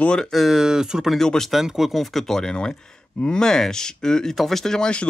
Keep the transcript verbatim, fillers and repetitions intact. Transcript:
Uh, surpreendeu bastante com a convocatória, não é? Mas, uh, e talvez esteja mais.